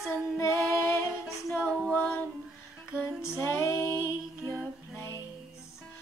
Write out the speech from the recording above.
And there's no one could take your place.